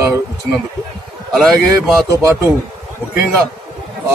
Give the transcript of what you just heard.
ఇచ్చినందుకు. అలాగే మాతో పాటు ముఖ్యంగా